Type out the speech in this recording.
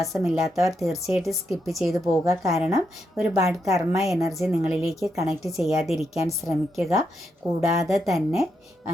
വിശ്വാസമില്ലാത്തവർ തീർച്ചയായിട്ടും സ്കിപ്പ് ചെയ്ത് പോവുക. കാരണം ഒരു ബാഡ് കർമ്മ എനർജി നിങ്ങളിലേക്ക് കണക്റ്റ് ചെയ്യാതിരിക്കാൻ ശ്രമിക്കുക. കൂടാതെ തന്നെ.